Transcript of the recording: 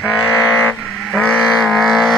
(no speech)